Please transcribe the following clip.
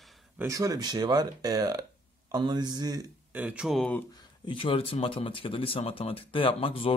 Ve şöyle bir şey var. Analizi çoğu ilköğretim matematik ya da lise matematikte yapmak zor.